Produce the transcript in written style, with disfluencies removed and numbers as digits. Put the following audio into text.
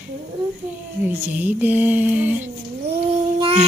Jayda.